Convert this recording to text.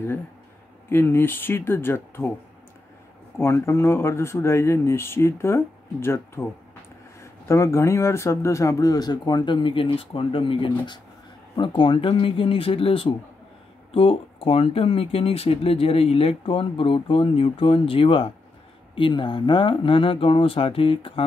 કે નિશ્ચિત જથ્થો. ક્વોન્ટમનો અર્થ શું થાય છે? નિશ્ચિત જથ્થો. તમે ઘણીવાર શબ્દ સાંભળ્યો હશે, quantum mechanics, quantum mechanics. પણ ક્વોન્ટમ મિકેનિક્સ એટલે શું? તો ક્વોન્ટમ મિકેનિક્સ એટલે જ્યારે electron, proton, neutron જેવા એ નાના નાના કણો સાથે કામ.